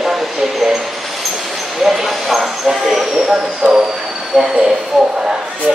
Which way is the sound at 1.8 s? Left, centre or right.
Centre.